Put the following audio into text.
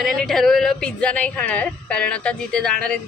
त्यांनी ठरवलेलं पिझ्झा नाही खाणार, कारण आता जिथे जाणार आहे.